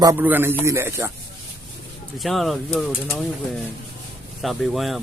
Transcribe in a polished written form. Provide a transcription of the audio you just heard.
ဘာပရိုဂရမ်ရှိသေးလဲအချာ။ ဒီချမ်းကတော့ဒီလိုထနောင်းရုပ်ခွင်စာပေဝိုင်းက။